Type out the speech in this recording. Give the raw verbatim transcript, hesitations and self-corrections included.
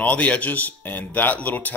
All the edges, and that little